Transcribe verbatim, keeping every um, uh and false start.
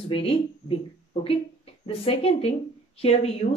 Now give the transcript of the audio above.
Very big. Okay. The second thing, here we use